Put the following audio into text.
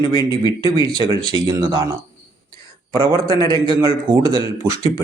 വേണ്ടി വിട്ടുവീഴ്ചകൾ ചെയ്യുന്നതാണ്. പ്രവർത്തന രംഗങ്ങൾ കൂടുതൽ പുഷ്ടിപ്പെടും.